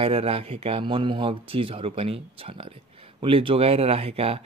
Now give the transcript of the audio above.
राखेका मनमोहक चिजहरू पनि छन् अरे। उनले जोगाएर राखेका।